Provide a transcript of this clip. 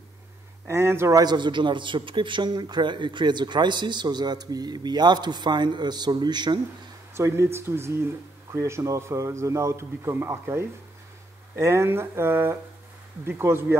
And the rise of the journal subscription creates a crisis, so that we have to find a solution. So it leads to the creation of the now to become arXiv. And because we